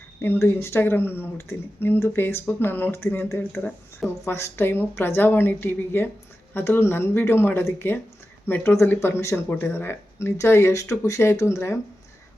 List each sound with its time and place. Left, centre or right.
0.2 s speech: left